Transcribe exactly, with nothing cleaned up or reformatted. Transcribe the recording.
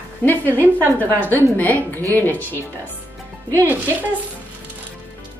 Në fillim thamë të vazhdojmë me grirjen e qepës. Grirjen e qepës.